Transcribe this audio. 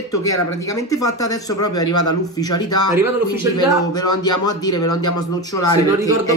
Detto che era praticamente fatta, adesso proprio è arrivata l'ufficialità. È arrivata l'ufficialità. Ve lo andiamo a dire, ve lo andiamo a snocciolare. Se non ricordo